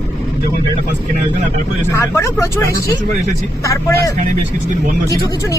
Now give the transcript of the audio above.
যখন গাড়িটা ফার্স্ট কেনা হয়েছিল, তারপরে তারপরেও প্রচুর এসেছি, প্রচুরবার এসেছি। তারপরে মাঝখানে বেশ কিছুদিন বন্ধ ছিল। কিছু কিছু।